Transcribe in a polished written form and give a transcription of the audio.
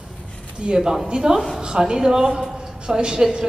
Die Wand da, kann ich da 5 Schritte.